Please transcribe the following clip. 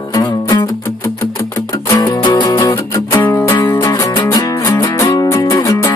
(no speech)